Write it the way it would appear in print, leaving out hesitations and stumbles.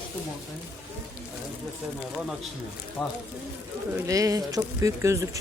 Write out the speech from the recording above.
Böyle çok büyük gözlükçü.